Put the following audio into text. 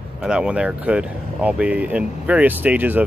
And that one there could all be in various stages of